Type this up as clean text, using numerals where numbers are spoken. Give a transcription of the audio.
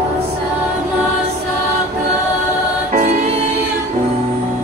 Masa-masa kecilku.